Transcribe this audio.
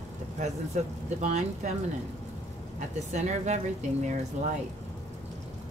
The presence of the divine feminine. At the center of everything there is light.